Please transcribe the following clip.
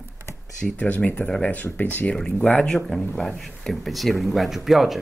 Si trasmette attraverso il pensiero linguaggio, che è un pensiero linguaggio pioggia.